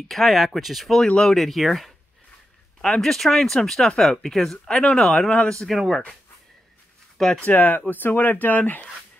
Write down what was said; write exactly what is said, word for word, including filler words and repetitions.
Kayak, which is fully loaded here. I'm just trying some stuff out because I don't know. I don't know how this is gonna work. But, uh, so what I've done